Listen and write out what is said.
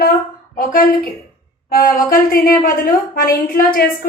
ఒకరు తినే బదులు మన ఇంట్లో చేసుకు.